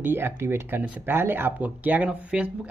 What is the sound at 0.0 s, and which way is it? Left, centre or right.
Speech, right.